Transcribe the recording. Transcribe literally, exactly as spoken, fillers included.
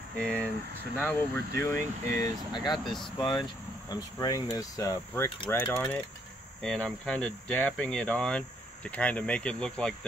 And so now what we're doing is I got this sponge, I'm spraying this uh, brick red on it, and I'm kind of dapping it on to kind of make it look like